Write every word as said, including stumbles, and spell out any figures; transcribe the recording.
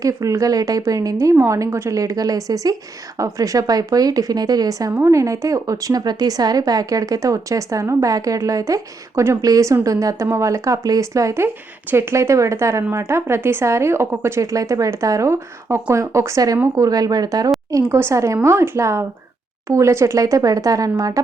ఫుల్గా లేట్ అయిపోయింది. మార్నింగ్ కొంచెం లేట్గా లేసేసి ఫ్రెష్ అప్ అయిపోయి టిఫిన్ అయితే చేసాము. నేనైతే వచ్చిన ప్రతిసారి బ్యాక్ యార్డ్కి అయితే వచ్చేస్తాను. బ్యాక్ యార్డ్లో అయితే కొంచెం ప్లేస్ ఉంటుంది అత్తమ్మ వాళ్ళకి. ఆ ప్లేస్లో అయితే చెట్లు అయితే పెడతారనమాట. ప్రతిసారి ఒక్కొక్క చెట్లు అయితే పెడతారు. ఒక్కో ఒకసారి ఏమో కూరగాయలు పెడతారు, ఇంకోసారి ఏమో ఇట్లా పూల చెట్లు అయితే పెడతారనమాట.